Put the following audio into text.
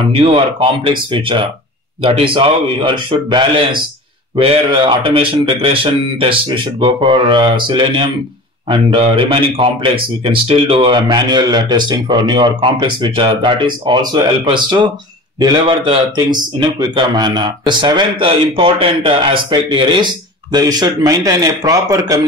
new or complex feature. That is how we should balance where automation regression test we should go for Selenium, and remaining complex we can still do a manual testing for new or complex feature. That is also help us to deliver the things in a quicker manner. The seventh important aspect here is that you should maintain a proper